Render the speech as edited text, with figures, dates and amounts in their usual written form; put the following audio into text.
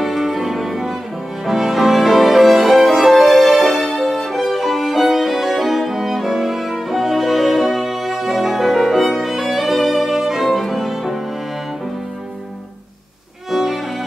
(no speech)